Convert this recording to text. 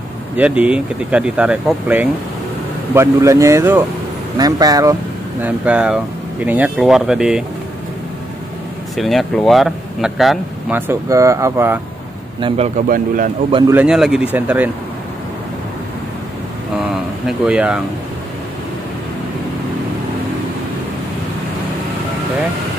Jadi ketika ditarik kopling, bandulannya itu nempel, nempel. Ininya keluar tadi, hasilnya keluar, nekan, masuk ke apa? Nempel ke bandulan. Oh, bandulannya lagi disenterin. Oh, ini goyang. Oke.